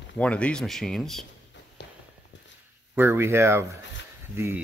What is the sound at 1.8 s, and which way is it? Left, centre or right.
Walk, left.